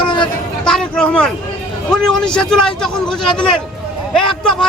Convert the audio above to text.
তারেক রহমান উনি 19শে জুলাই যখন ঘোষণা দিলেন এক দফা।